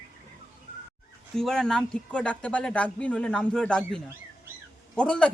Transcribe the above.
তুই বাড়া নাম ঠিক করে ডাকতে পারলে ডাকবি, নইলে নাম ধরে ডাকবি না। পটলদা।